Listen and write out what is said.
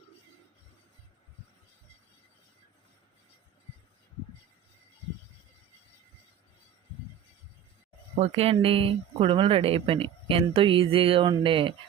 Okay అండి, కుడుములు ready అయిపోయినాయి. ఎంతో ఈజీగా ఉండే.